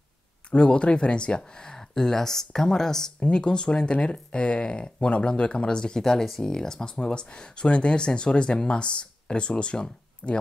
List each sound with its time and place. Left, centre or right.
0.5 s speech: left